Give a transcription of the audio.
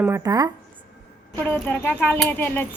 అనమాట. ఇప్పుడు దుర్గా కాలనీ అయితే వెళ్ళొచ్చు.